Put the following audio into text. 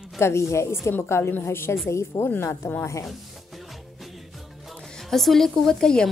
क़वी है। इसके मुकाबले में हर शय ज़ईफ़ और नातवां है। हसूल क़ुव्वत का यह।